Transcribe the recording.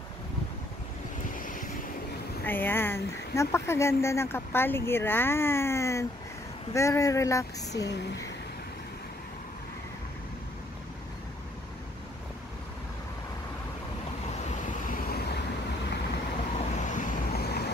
Ayan, napakaganda ng kapaligiran. Very relaxing.